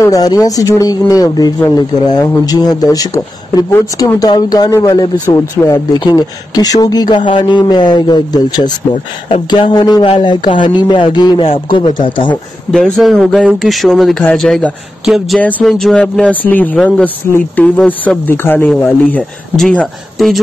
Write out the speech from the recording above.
उड़ारियां से जुड़ी एक नई अपडेट मैं लेकर आया हूं। जी हां दर्शकों, रिपोर्ट्स के मुताबिक आने वाले एपिसोड्स में आप देखेंगे कि शो की कहानी में आएगा एक दिलचस्प मोड़। अब क्या होने वाला है कहानी में आगे मैं आपको बताता हूं। दरअसल होगा यूं कि शो में दिखाया जाएगा कि अब जैस्मिन जो है अपने असली रंग, असली तेवर सब दिखाने वाली है। जी हाँ, तेजो।